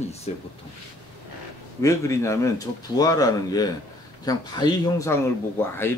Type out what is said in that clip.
있어요, 보통. 왜 그러냐면 저 부하라는 게 그냥 바위 형상을 보고.